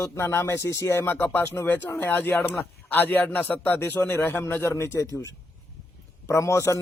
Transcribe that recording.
ખેડૂતના નામે સીસીઆઈમાં કપાસનું વેચાણ આજ યાર્ડના સત્તાધીશોની રહેમ નજર નીચે થયું છે. પ્રમોશન.